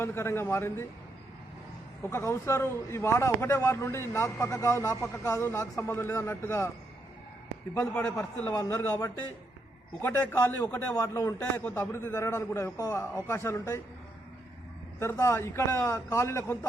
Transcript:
ఇబ్బందికరంగా మారింది. ఒక కౌన్సిలరు ఈ వాడ ఒకటే వార్డు నుండి నాకు పక్క కాదు, నా పక్క కాదు, నాకు సంబంధం లేదన్నట్టుగా ఇబ్బంది పడే పరిస్థితుల్లో వాళ్ళు ఉన్నారు. కాబట్టి ఒకటే కాలనీ ఒకటే వార్డులో ఉంటే కొంత అభివృద్ధి జరగడానికి కూడా ఎక్కువ అవకాశాలు ఉంటాయి. తర్వాత ఇక్కడ కాలనీలో కొంత.